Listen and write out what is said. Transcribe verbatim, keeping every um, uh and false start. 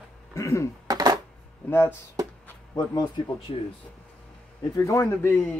And that's what most people choose. If you're going to be